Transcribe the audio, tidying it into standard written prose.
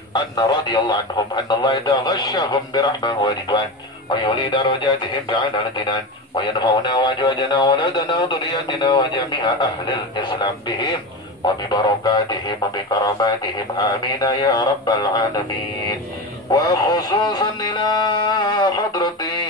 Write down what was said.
أن رضي الله عنهم أن الله يتغشاهم برحمة ورضوان ويولي درجاتهم بعلى الجنان وينفعنا وأزواجنا وولدنا وذريتنا وجميع أهل الإسلام بهم وببركاتهم وبكراماتهم، آمين يا رب العالمين. وخصوصا إلى حضرة.